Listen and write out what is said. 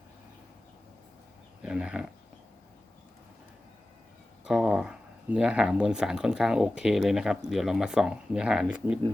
เดี๋ยวนะฮะ ก็เนื้อหามวลสารค่อนข้างโอเคเลยนะครับ เดี๋ยวเรามาส่องเนื้อหานิด